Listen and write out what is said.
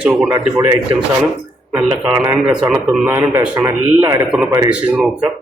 കൊണ്ട് അടിപൊളി ഐറ്റംസാണ്. നല്ല കാണാനും രസമാണ്, തിന്നാനും ടേസ്റ്റാണ്. എല്ലാവർക്കും ഒന്ന് പരീക്ഷിച്ച് നോക്കുക.